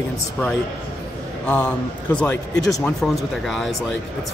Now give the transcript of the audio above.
Against Spright. Because like it just 1-for-1s with their guys, like it's